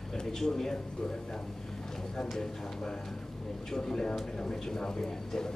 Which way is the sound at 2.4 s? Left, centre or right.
Left.